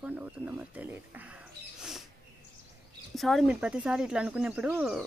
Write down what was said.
అవుతుందో మరి తెలియదు. సారీ, మీరు ప్రతిసారి ఇట్లా అనుకున్నప్పుడు.